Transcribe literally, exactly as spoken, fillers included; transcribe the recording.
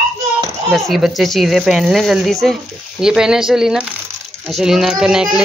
बस ये बच्चे चीज़ें पहन लें जल्दी से। ये पहने शलीना, शलीना का नेकलेस।